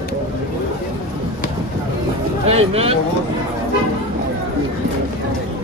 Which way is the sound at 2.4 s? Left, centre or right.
Centre.